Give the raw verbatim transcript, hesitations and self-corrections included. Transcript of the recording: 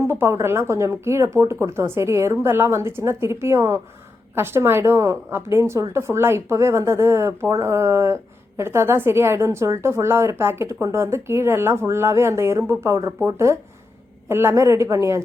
எறும்பு பவுடரெல்லாம் கொஞ்சம் கீழே போட்டு கொடுத்தோம். சரி, எறும்பெல்லாம் வந்துச்சுன்னா திருப்பியும் கஷ்டமாயிடும் அப்படின்னு சொல்லிட்டு ஃபுல்லாக இப்போவே வந்து அது போன எடுத்தால் தான் சரியாயிடும்னு சொல்லிட்டு ஃபுல்லாக ஒரு பேக்கெட்டு கொண்டு வந்து கீழே எல்லாம் ஃபுல்லாகவே அந்த எறும்பு பவுடர் போட்டு எல்லாமே ரெடி பண்ணியாச்சு.